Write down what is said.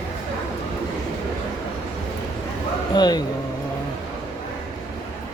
아이고.